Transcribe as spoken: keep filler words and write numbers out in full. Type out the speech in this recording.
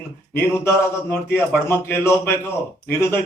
ನೀನ್ ಉದ್ಧಾರ ಆಗೋದ್ ನೋಡ್ತೀಯ, ಬಡ ಮಕ್ಳು ಎಲ್ಲಿ ಹೋಗ್ಬೇಕು? ನಿರುದ್ಯೋಗ.